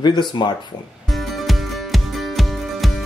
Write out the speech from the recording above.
With a smartphone.